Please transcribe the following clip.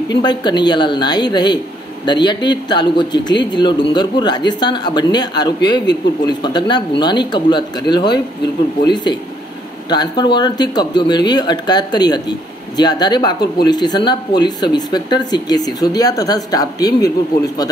બિપિનભાઈ કનૈયાલાલ નાઈ રહે દરિયાટી, તાલુકો ચીખલી, જિલ્લો ડુંગરપુર, રાજસ્થાન. આ બંને આરોપીઓએ વીરપુર પોલીસ મથકના ગુનાની કબૂલાત કરેલ હોય વીરપુર પોલીસે ટ્રાન્સફર વોરંટથી કબજો મેળવી અટકાયત કરી હતી. જે આધારે બાકોર પોલીસ સ્ટેશનના police sub inspector CK Sisodiya તથા staff team Virpur police મથક.